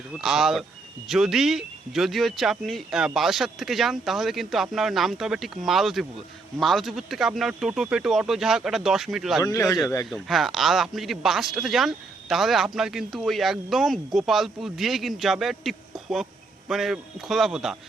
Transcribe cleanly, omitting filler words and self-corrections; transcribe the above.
আর যদি হচ্ছে আপনি বারাসাত থেকে যান তাহলে কিন্তু আপনার নামতে হবে ঠিক মালতীপুর। মালতীপুর থেকে আপনার টোটো পেটো অটো যা হোক একটা 10 মিনিট লাগবে, হয়ে যাবে একদম। হ্যাঁ, আর আপনি যদি বাসটাতে যান তাহলে আপনার কিন্তু ওই একদম গোপালপুর দিয়েই কিন্তু যাবে ঠিক মানে খোলাপোতা।